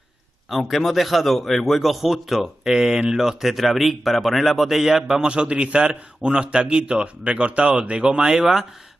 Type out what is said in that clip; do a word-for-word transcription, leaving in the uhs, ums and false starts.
Aunque hemos dejado el hueco justo en los tetrabrik para poner las botellas, vamos a utilizar unos taquitos recortados de goma eva.